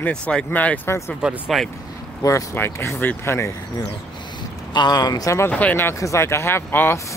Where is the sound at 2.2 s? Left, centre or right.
Left.